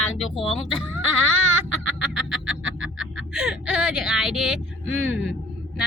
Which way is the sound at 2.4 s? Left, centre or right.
Right.